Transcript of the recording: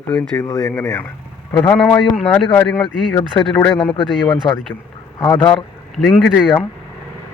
ചെയ്യുന്നത് എങ്ങനെയാണ്? പ്രധാനമായും നാല് കാര്യങ്ങൾ ഈ വെബ്സൈറ്റിലൂടെ നമുക്ക് ചെയ്യുവാൻ സാധിക്കും. ആധാർ ലിങ്ക് ചെയ്യാം.